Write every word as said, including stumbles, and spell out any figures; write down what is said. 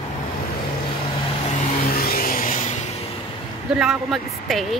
Doon lang ako mag-stay.